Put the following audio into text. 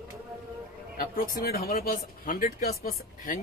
Approximate हमारे पास 100 के आसपास हैंग।